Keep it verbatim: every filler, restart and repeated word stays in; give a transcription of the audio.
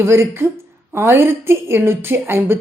இவருக்கு ஆயிரத்தி எண்ணூற்றி ஐம்பத்தி.